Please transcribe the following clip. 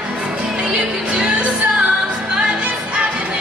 And you can do the sums, but it's agony.